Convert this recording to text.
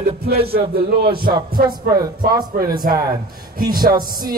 The pleasure of the Lord shall prosper in his hand. He shall see.